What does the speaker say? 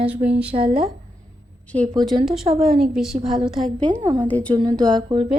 আসবো ইনশাআল্লাহ। সেই পর্যন্ত সবাই অনেক বেশি ভালো থাকবেন, আমাদের জন্য দোয়া করবেন।